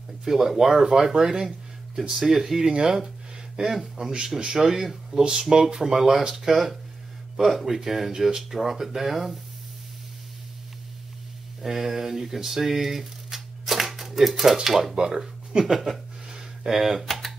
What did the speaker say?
I can feel that wire vibrating. You can see it heating up. And I'm just going to show you a little smoke from my last cut, but we can just drop it down and you can see it cuts like butter. And